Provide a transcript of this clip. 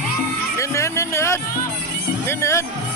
เน้นเน้นเน้นเน้นเน้นเน้น